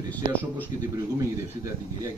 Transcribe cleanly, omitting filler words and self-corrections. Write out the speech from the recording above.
Υπηρεσίας, όπως και την προηγούμενη διευθύντρια, την κυρία